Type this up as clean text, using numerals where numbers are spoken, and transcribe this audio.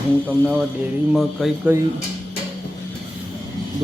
હું તમને હવે ડેરીમાં કઈ કઈ.